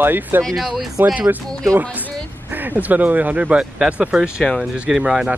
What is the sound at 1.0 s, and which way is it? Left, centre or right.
Speech, centre.